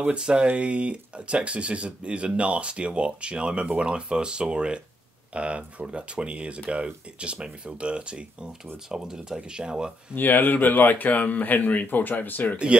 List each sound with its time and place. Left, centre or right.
0.0 s speech: right
10.1 s speech: left